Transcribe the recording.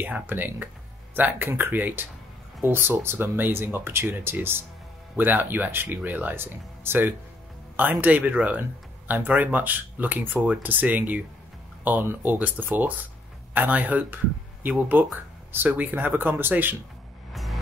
Happening, that can create all sorts of amazing opportunities without you actually realizing. So I'm David Rowan. I'm very much looking forward to seeing you on August the 4th, and I hope you will book so we can have a conversation.